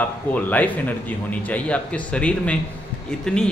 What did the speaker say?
आपको life energy होनी चाहिए, आपके शरीर में इतनी।